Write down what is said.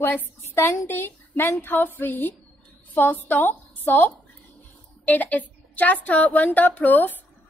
With standing metal free for stone, so it is just wonderful.